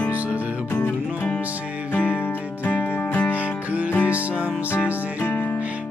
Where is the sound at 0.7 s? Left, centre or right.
Left.